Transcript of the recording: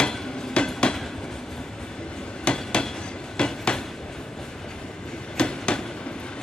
(no speech)